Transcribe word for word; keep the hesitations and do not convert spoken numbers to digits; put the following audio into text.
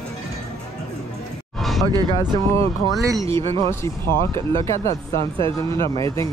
Okay guys, so we're currently leaving Hersheypark. Look at that sunset, isn't it amazing?